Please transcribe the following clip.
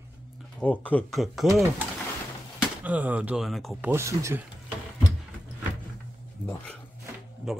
O, K, K, K. Dole neko posuđe. Dobro. Dobro.